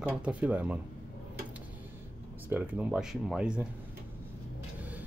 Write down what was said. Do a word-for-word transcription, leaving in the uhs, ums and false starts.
O carro tá filé, mano. Espero que não baixe mais, né?